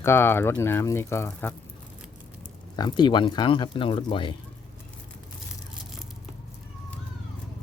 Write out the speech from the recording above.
ก็รดน้ำนี่ก็สัก3-4 วันครั้งครับไม่ต้องรดบ่อย